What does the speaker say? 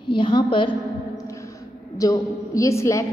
यहाँ पर जो ये स्लैक।